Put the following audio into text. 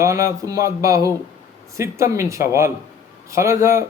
সুম্মা আতবাহু সিত্তাম মিন শাওয়াল খারাজা।